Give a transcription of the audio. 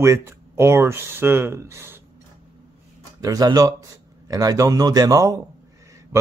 With horses. There's a lot, and I don't know them all.